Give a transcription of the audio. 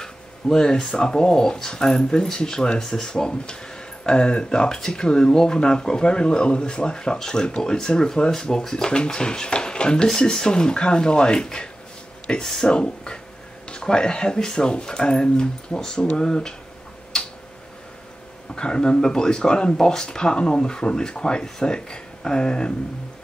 Lace that I bought, vintage lace this one, that I particularly love, and I've got very little of this left actually, but it's irreplaceable because it's vintage. And this is some kind of like, it's silk, it's quite a heavy silk, what's the word? I can't remember, but it's got an embossed pattern on the front, it's quite thick.